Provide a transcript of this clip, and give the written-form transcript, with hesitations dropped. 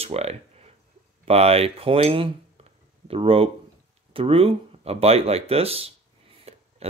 Way by pulling the rope through a bight like this, and